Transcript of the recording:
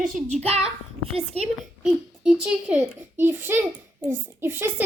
Że się dźga wszystkim i cichy, i wszyscy.